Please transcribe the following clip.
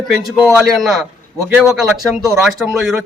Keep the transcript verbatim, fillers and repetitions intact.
పెంచుకోవాలి అన్న ఒకే ఒక లక్ష్యంతో రాష్ట్రంలో ఈరోజు.